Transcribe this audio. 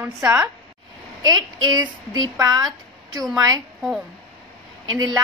Are, it is the path to my home. In the